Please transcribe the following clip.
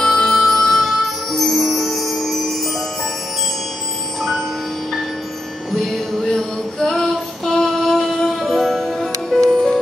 We will go far.